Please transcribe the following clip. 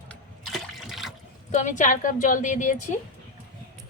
তো আমি 4 কাপ জল দিয়ে দিয়েছি।